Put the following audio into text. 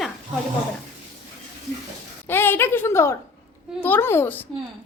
না, সহজে পড়বে না। এই এটা কি সুন্দর তরমুজ।